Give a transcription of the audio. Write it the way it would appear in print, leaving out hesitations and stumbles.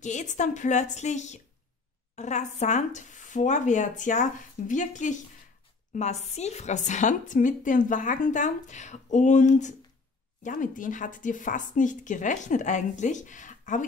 Geht's dann plötzlich rasant vorwärts, ja, wirklich massiv rasant mit dem Wagen dann. Und ja, mit denen hattet ihr fast nicht gerechnet eigentlich. Aber